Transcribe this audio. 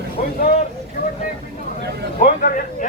Govind sir, Govind sir.